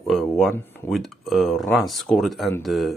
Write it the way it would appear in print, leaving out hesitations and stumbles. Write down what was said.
1 with runs scored and.